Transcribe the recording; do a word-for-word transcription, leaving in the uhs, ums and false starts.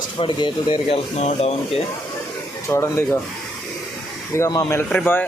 కష్టపడి గేట్ల దగ్గరికి వెళ్తున్నాం డౌన్కి. చూడండి, ఇగో ఇదిగో మా మిలిటరీ బాయ్.